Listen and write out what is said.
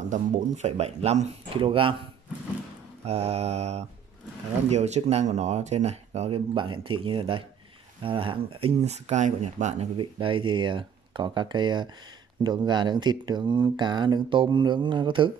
Tầm 4,75 kg. Có nhiều chức năng của nó trên này, có cái bảng hiển thị như ở đây. Đây là hãng InSky của Nhật Bản nha quý vị. Đây thì có các cái nướng gà, nướng thịt, nướng cá, nướng tôm, nướng các thứ.